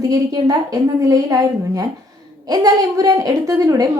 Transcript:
പ്രതികരിക്കേണ്ട എന്ന നിലയിലായിരുന്നു ഞാൻ. എന്നാൽ എമ്പുരാൻ എടുത്തതിലൂടെ.